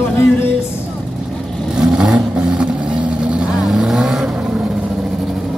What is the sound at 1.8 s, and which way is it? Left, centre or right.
Vehicle, centre.